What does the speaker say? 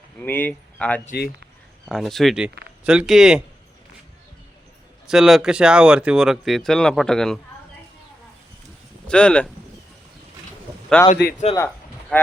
मी, आजी आणि स्वीटी. चल की, चल. कशी आवरते ओरखते, चल ना पटकन, चल. राहू दे, चला.